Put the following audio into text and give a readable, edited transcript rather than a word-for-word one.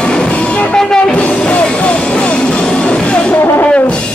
No, no, no, no, no, no, no.